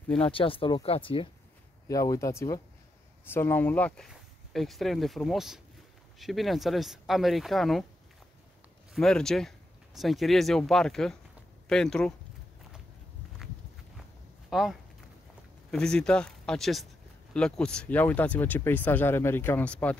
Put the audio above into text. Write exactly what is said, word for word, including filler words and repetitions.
Din această locație. Ia uitați-vă, sunt la un lac extrem de frumos și, bineînțeles, americanul merge să închirieze o barcă pentru a vizita acest lăcuț. Ia uitați-vă ce peisaj are americanul în spate.